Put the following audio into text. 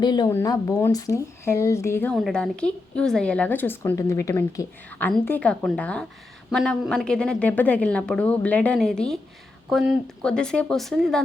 బాడీలో ఉన్న బోన్స్ని హెల్తీగా ఉండడానికి యూజ్ అయ్యేలాగా చూసుకుంటుంది విటమిన్ కే. అంతేకాకుండా మనకి ఏదైనా దెబ్బ తగిలినప్పుడు బ్లడ్ అనేది కొద్దిసేపు వస్తుంది. దాని.